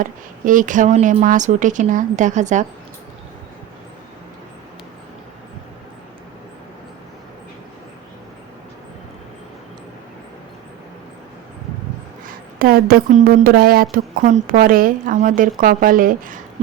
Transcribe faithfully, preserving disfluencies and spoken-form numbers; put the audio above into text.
এই খেওনে মাছ ওঠে কিনা দেখা যাক। তা দেখুন বন্ধুরা, এতক্ষণ পরে আমাদের কপালে।